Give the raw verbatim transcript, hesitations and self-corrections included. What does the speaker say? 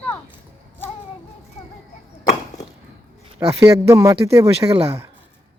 রাফি একদম মাটিতে বসে গেলা।